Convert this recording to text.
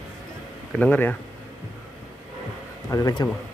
Kedenger ya? Agak kencang, Bang.